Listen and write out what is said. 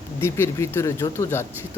দ্বীপের ভিতরে যত যাচ্ছি।